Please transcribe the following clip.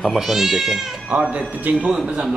How much one injection? Oh, the jing thu pazam.